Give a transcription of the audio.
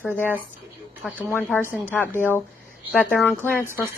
for this. It's like a one-person type deal. But they're on clearance for